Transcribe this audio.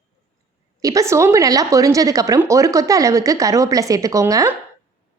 இப்போ சோம்பு நல்லா பொரிஞ்சதுக்கப்புறம் ஒரு கொத்து அளவுக்கு கருவேப்பிலை சேர்த்துக்கோங்க.